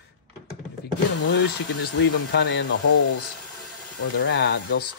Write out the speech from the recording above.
If you get them loose, you can just leave them kind of in the holes where they're at.